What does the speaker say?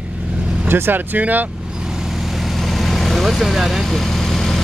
Just had a tune-up. Listen to that engine.